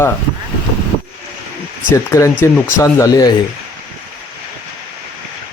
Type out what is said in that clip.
शेतकऱ्यांचे नुकसान झाले आहे.